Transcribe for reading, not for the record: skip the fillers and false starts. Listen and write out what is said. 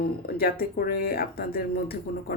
যাতে করে আপনাদের মধ্যে কোনো।